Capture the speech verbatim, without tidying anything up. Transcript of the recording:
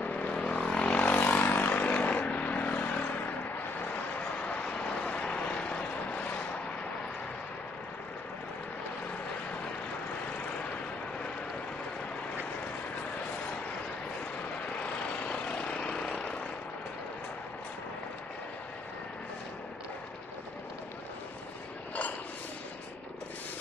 (no speech)